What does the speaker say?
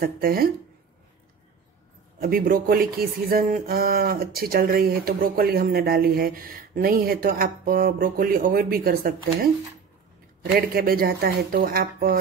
सकते हैं। अभी ब्रोकोली की सीज़न अच्छी चल रही है तो ब्रोकोली हमने डाली है, नहीं है तो आप ब्रोकोली अवॉइड भी कर सकते हैं। रेड कैबेज आता है तो आप